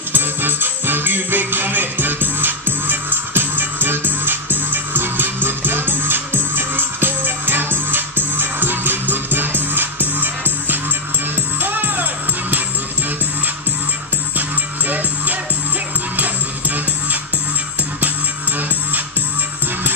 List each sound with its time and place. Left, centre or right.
0.1 s music: right
14.9 s music: right